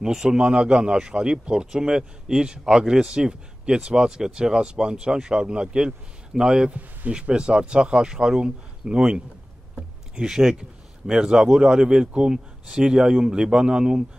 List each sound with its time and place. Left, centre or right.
0.0 s a man's voice: centre
9.8 s a sound: centre
11.4 s a man's voice: centre